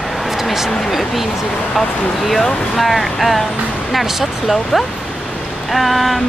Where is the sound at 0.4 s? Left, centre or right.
Centre.